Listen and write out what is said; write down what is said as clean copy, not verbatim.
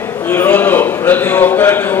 ఈరోజు ప్రతి ఒక్కరికి.